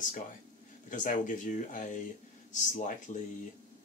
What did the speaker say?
Sky, because they will give you a slightly